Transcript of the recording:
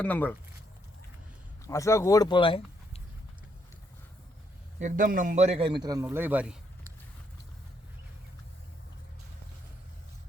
Number असा गोड फळ आहे, एकदम नंबर एक आहे मित्रांनो, लय भारी.